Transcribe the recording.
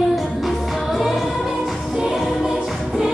Damage, damage.